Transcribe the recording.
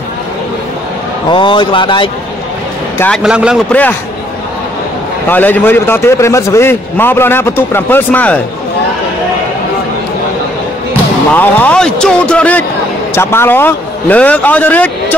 អូយក្បាលដែកកាចម្លងម្លងលោកព្រះហើយលើជាមួយបន្តទៀតប្រិមិត្តសវីមកប្លណាបន្ទុក7ស្មើមកហើយចូលត្ររាជចាប់បានល្អលើកឲ្យទៅរាជ។